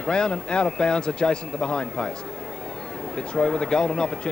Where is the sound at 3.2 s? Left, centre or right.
Left.